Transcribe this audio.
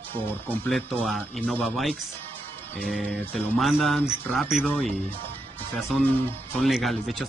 por completo a Innova Bikes. Te lo mandan rápido y, o sea, son legales. De hecho,